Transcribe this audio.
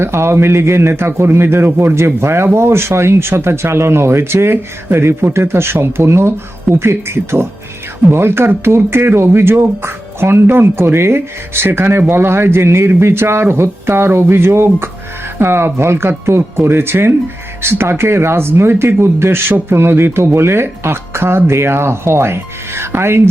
আওয়ামী লীগের নেতাকর্মীদের উপর যে ভয়াবহ সহিংসতা চালানো হয়েছে, রিপোর্টে তা সম্পূর্ণ উপেক্ষিত। ভলকার তুর্কের অভিযোগ খণ্ডন করে সেখানে বলা হয় যে নির্বিচার হত্যার অভিযোগ ভলকার তুর্ক করেছেন, তাকে রাজনৈতিক উদ্দেশ্য প্রণোদিত বলে আখ্যা দেয়া হয়। আইন।